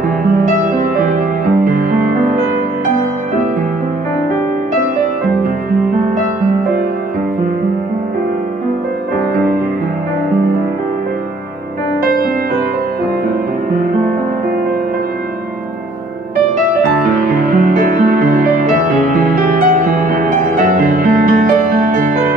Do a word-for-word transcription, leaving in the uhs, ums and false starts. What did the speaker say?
(no speech)